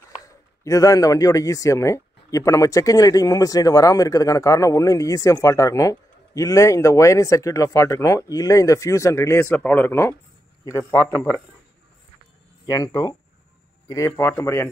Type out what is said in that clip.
இதுதான் இந்த வண்டியோட ECM. இப்போ நம்ம check engine light, immobilisation light வராமல் இருக்கிறதுக்கான காரணம் ஒன்று இந்த ECM ஃபால்ட்டாக இருக்கணும், இல்லை இந்த ஒயரிங் சர்க்யூட்டில் ஃபால்ட் இருக்கணும், இல்லை இந்த ஃபியூஸ் அண்ட் ரிலேஸில் ப்ராப்ளம் இருக்கணும். இது part number N2, இதே பார்ட் நம்பர்.